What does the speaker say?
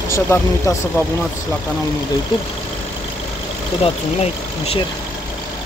Așadar, nu uitați să vă abonați la canalul meu de YouTube, să dați un like, un share.